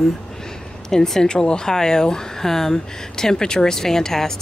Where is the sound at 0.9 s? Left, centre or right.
Centre.